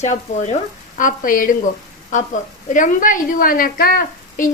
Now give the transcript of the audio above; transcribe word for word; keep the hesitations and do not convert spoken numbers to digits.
போகிறோம். அப்போ எடுங்கோ. அப்போ ரொம்ப இதுவானாக்கா.